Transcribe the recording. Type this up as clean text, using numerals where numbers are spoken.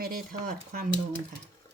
ไม่ได้ทอดคว่ำลงค่ะ